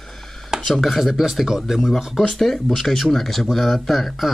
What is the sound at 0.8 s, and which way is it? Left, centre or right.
Speech, centre.